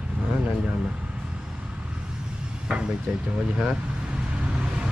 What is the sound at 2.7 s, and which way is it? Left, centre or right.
Speech, centre.